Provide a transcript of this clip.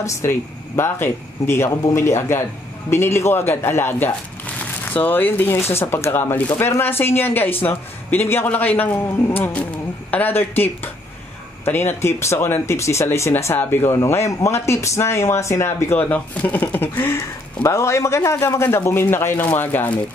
Substrate. Bakit? Hindi ako bumili agad. Binili ko agad, alaga. So, yun din yung isa sa pagkakamali ko. Pero nasa inyo yan, guys, no? Binibigyan ko lang kayo ng another tip. Kanina tips ako ng tips, isa lang sinasabi ko, no? Ngayon, mga tips na yung mga sinabi ko, no? Bago kayo mag-alaga, maganda, bumili na kayo ng mga gamit.